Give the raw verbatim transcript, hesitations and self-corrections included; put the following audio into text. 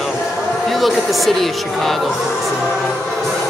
If you look at the city of Chicago, for example,